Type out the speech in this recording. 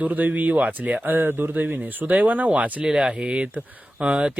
दुर्दैवी वाचल्या, दुर्दैवीने सुदैवानं वाचलेल्या आहेत.